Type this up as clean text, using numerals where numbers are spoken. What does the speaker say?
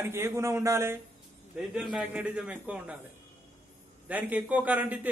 దానికి ఏ గుణం ఉండాలి? రెసిడ్యువల్ మ్యాగ్నెటిజం ఎక్కువ ఉండాలి. దానికి ఎక్కువ కరెంట్ ఇస్తే.